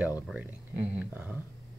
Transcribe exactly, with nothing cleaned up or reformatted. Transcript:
Celebrating. Mm-hmm. Uh-huh.